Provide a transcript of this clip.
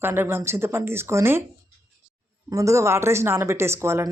100 gram చింతపండు తీసుకొని ముందుగా వాటర్ వేసి నానబెట్టేసుకోవాలండి.